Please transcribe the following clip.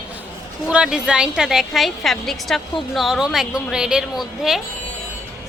পুরো ডিজাইনটা দেখাই, ফ্যাব্রিক্সটা খুব নরম, একদম রেডের মধ্যে।